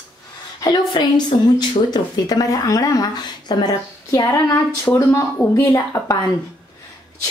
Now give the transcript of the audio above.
Hello friends, હું છું તૃપ્તિ. તમારા આંગણામાં તમારા ક્યારાના છોડમાં ઉગેલા આ પાન.